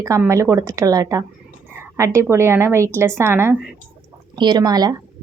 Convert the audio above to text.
കമ്മൽ കൊടുത്തിട്ടുള്ളത് കേട്ടോ. അടിപൊളിയാണ്, വെയ്റ്റ്ലെസ് ആണ് ഈ ഒരു മാല.